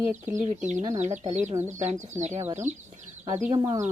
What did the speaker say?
கிள்ளி விட்டிங்கன்னா நல்லா தளிர் வந்து பிரான்ச்சஸ் நிறையா வரும். அதிகமாக.